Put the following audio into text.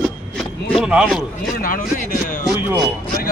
3 400. 3 400. இது 1 கிலோ.